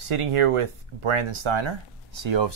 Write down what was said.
Sitting here with Brandon Steiner, CEO of